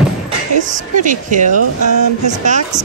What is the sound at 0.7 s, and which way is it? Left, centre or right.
Speech, right.